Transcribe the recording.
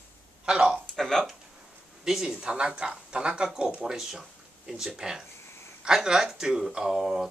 Hello. Hello. This is Tanaka, Tanaka Corporation in Japan. I'd like to